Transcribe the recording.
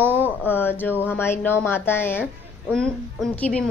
जो हमारी 9 माताएं हैं उनकी भी।